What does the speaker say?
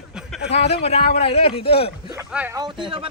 ทาธรรมดาบ่ได้เด้อนี่เด้อ ไอ้เอาที่เรา